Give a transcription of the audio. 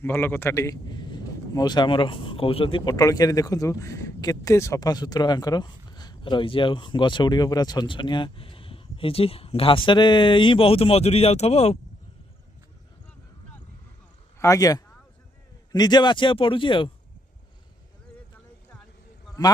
ଭଲ କଥାଟି ମଉସା ଆମର କହୁଛନ୍ତି। ପୋଟଳ କିଆରି ଦେଖନ୍ତୁ କେତେ ସଫାସୁତୁରା ଆଙ୍କର ରହିଛି, ଆଉ ଗଛ ଗୁଡ଼ିକ ପୁରା ଛନଛନିଆ ହେଇଛି। ଘାସରେ ହିଁ ବହୁତ ମଜୁରୀ ଯାଉଥିବ। ଆଉ ଆଜ୍ଞା ନିଜେ ବାଛିବାକୁ ପଡ଼ୁଛି ଆଉ।